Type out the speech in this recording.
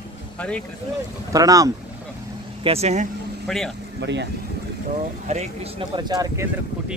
हरे कृष्ण। प्रणाम, कैसे हैं? बढ़िया बढ़िया। तो हरे कृष्ण प्रचार केंद्र खूंटी।